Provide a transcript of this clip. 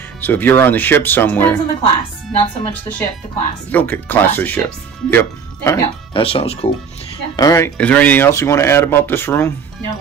So if you're on the ship somewhere. Depends on the class. Not so much the ship, the class. Okay, class of ship. Ships. Yep. All right. There you go. That sounds cool. Yeah. All right. Is there anything else you want to add about this room? No.